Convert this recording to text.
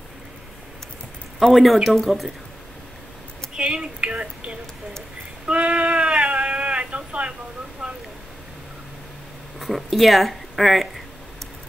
Oh, wait, no, don't go up there. You can't even get up there. Wait, don't fireball, don't fireball. Yeah, alright.